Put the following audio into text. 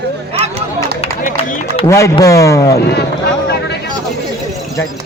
White ball.